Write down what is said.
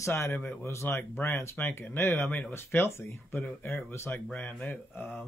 Inside of it was like brand spanking new. I mean, it was filthy, but it was like brand new.